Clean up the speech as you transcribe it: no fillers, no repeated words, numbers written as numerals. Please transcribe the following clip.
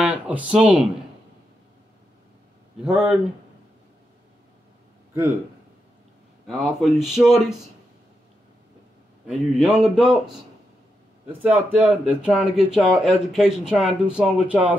Assuming. You heard me? Good. Now for you shorties and you young adults that's out there that's trying to get y'all education, trying to do something with y'all.